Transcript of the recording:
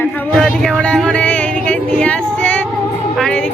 ওদিকে ওরা এখন এইদিকে নিয়ে আসছে, আর এদিকে।